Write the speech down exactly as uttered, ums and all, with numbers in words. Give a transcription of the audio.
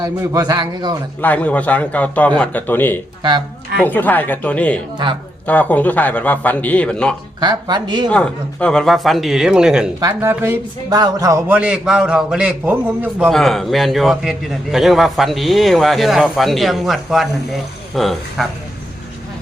ลายมือพอสร้างให้เขาน่ะ ลายมือภาษาเก่าต่องวดกับตัวนี้ ครับ โค้งสุดท้ายกับตัวนี้ ครับ แต่ว่าโค้งสุดท้ายบัดว่าฝันดีบัดเนาะ ครับฝันดี อ้าเออบัดว่าฝันดีเด้มึงนึงหั่น ฝันว่าไปเบ้าเถ่าบ่เลขเบ้าเถ่าก็เลขผมผมยังบอก อ่าแม่นอยู่ พอเพชรอยู่นั่นเด้ ก็ยังว่าฝันดีว่าเห็นว่าฝันดี ที่งวดก่อนนั่นเด้ เออ ครับ